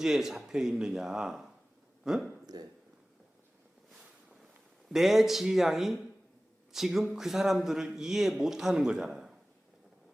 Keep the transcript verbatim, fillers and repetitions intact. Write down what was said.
잡혀 있느냐? 응? 네. 내 질량이 지금 그 사람들을 이해 못하는 거잖아요.